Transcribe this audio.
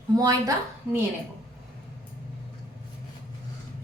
ময়দা নিয়ে নেব।